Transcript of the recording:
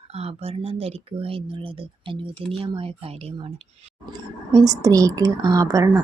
ആഭരണം ധരിക്കുക എന്നുള്ളത് അനുവദനീയമായ കാര്യമാണ്. ഒരു സ്ത്രീക്ക് ആഭരണം.